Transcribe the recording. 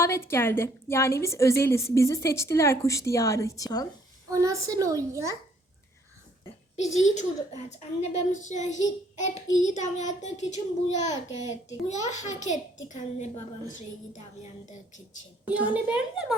Davet geldi. Yani biz özeliz. Bizi seçtiler kuş diyarı için. O nasıl oluyor? Biz iyi çocuklarız. Anne babamıza hep iyi davrandık için buraya geldik. Buraya hak ettik anne babamıza iyi davrandık için. Yani ben de.